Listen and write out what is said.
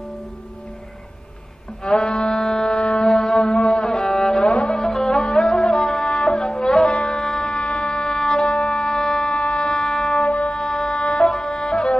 (no speech)